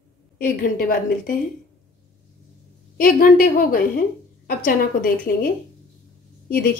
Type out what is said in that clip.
1 घंटे बाद मिलते हैं। 1 घंटे हो गए हैं। अब चना को देख लेंगे। ये देखिए।